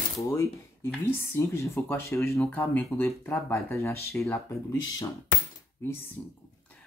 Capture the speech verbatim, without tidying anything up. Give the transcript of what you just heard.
Foi. E vinte e cinco, gente, foi o que eu achei hoje no caminho quando eu ia pro trabalho, tá? Já achei lá perto do lixão. vinte e cinco.